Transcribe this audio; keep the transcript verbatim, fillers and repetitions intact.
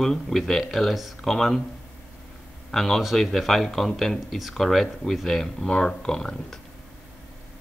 With the L S command, and also if the file content is correct with the more command.